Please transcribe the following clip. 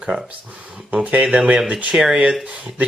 Cups. Okay, then we have the Chariot. The